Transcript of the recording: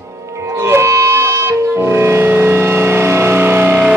И лоб.